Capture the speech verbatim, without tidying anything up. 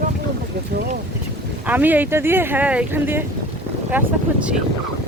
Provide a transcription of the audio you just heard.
আমি এইটা দিয়ে, হ্যাঁ, এখান দিয়ে রাস্তা খুঁজছি।